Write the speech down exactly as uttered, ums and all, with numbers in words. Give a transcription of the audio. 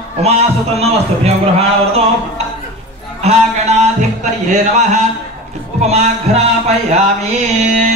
ఉమాసుతం నమస్తుభ్యం గృహాణవరదో మహాగణాధిపతయే నమః. ఉపమాఘ్రాపయామి.